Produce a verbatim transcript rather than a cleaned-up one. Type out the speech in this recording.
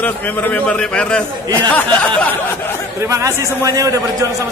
Terus member-member R S. Iya. Terima kasih semuanya udah berjuang sama.